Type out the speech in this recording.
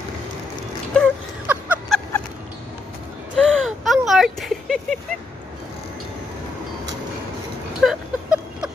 Ang arte.